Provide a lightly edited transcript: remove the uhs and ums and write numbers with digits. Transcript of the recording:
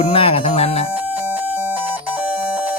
นหน้ากันทั้งนั้นนะ